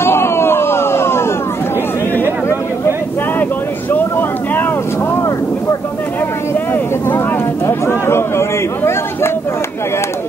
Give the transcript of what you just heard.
Tag on his shoulder arm down hard. We work on that every day. Excellent, Cody. Really good.